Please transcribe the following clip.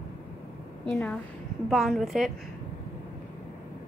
You know, bond with it.